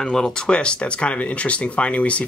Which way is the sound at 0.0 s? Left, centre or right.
Centre.